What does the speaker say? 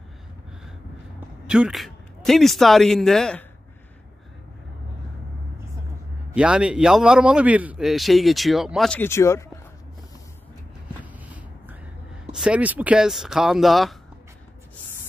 Türk tenis tarihinde yani yalvarmalı bir şey geçiyor. Maç geçiyor. Servis bu kez Kaan'da.